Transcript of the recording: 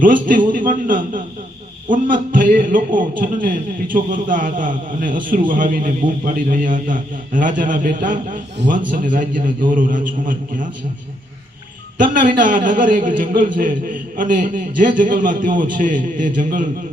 રોષથી ઉન્મત્ત થયે લોકો છન્નને પીછો કરતા હતા અને અશ્રુ વહાવીને બૂમ પાડી રહ્યા હતા, રાજાના બેટા, વંશ અને રાજ્યના ગૌરવ રાજકુમાર ક્યાં છે? તેમના વિના આ નગર એક જંગલ છે અને જે જંગલમાં તેઓ છે તે જંગલ.